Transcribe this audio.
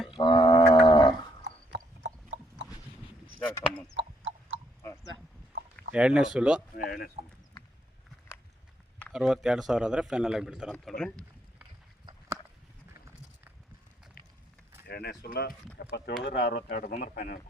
ಎರಡನೇ ಸುಲು. ಎರಡನೇ ಸುಲು. 62,000 ಆದರೆ ಫೈನಲ್ ಆಗಿ ಬಿಡ್ತಾರೆ ಅಂತ ನೋಡ್ರಿ. ಎರಡನೇ ಸುಲ 77 62 ಬಂದ್ರೆ ಫೈನಲ್.